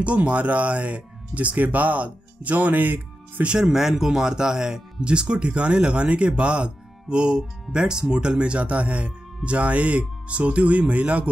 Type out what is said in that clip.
को मार रहा है, जिसके बाद जॉन एक फिशरमैन को मारता है, जिसको ठिकाने लगाने के बाद वो बेट्स मोटल में जाता है, जहां एक सोती हुई महिला को।